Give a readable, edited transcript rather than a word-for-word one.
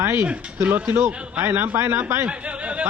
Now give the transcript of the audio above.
ขึ้นรถที่ลูก ไปน้ำไปน้ำไป